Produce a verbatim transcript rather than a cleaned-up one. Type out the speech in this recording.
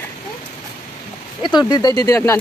Ito, di, di, di, di,